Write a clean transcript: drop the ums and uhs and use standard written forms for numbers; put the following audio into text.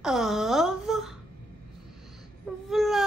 Of